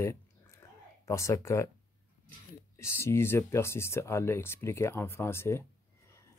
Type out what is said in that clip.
Parce que si je persiste à l'expliquer en français.